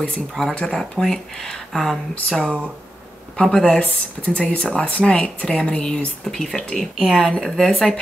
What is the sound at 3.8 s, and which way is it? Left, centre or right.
Speech, left.